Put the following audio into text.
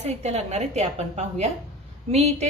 साहित्य लागणार आहे ते आपण पाहूया. मी इथे